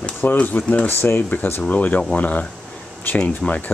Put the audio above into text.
I close with no save because I really don't want to change my code.